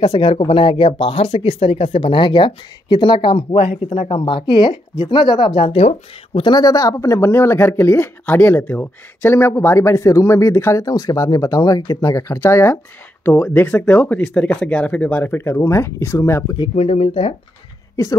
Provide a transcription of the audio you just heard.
से घर को बनाया गया, बाहर से किस तरीक़ा से बनाया गया, कितना काम हुआ है, कितना काम बाकी है। जितना ज़्यादा आप जानते हो उतना ज़्यादा आप अपने बनने वाले घर के लिए आइडिया लेते हो। चलिए मैं आपको बारी बारी से रूम में भी दिखा देता हूँ, उसके बाद में बताऊँगा कि कितना का खर्चा आया है। तो देख सकते हो कुछ इस तरीके से 11 feet by 12 feet का रूम है। इस रूम में आपको एक विंडो मिलता है। इस